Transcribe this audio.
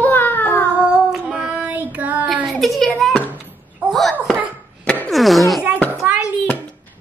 Wow. Oh my God. Did you hear that? Oh. It's like falling.